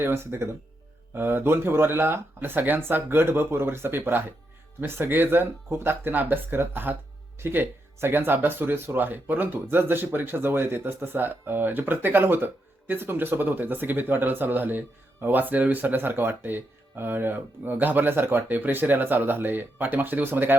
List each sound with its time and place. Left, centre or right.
0.0 s speech: right